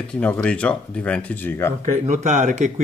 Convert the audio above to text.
Grigio di 20 giga. Ok, notare che qui.